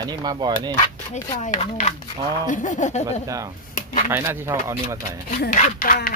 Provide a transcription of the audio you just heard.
อันนี้มาบ่อยนี่ ไม่ใช่นู่น อ๋อพระเจ้า ใครหน้าที่ชอบเอานี่มาใส่ คุณป้า